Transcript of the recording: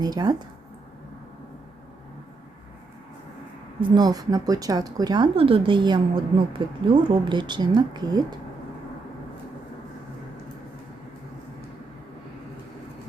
Ряд. Знов на початку ряду додаємо одну петлю, роблячи накид.